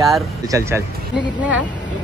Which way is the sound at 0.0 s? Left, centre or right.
Centre.